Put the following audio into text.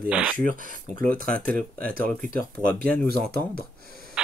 Des hachures. Donc l'autre interlocuteur pourra bien nous entendre.